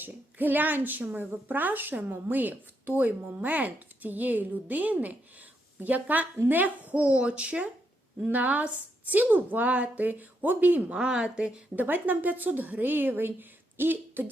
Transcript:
Клянчимо і випрашуємо ми в той момент в тієї людини, яка не хоче нас цілувати, обіймати, давати нам 500 гривень. І тоді.